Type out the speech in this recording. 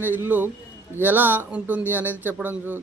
ఇల్లు ఎలా ఉంటుంది అనేది చెప్పడం.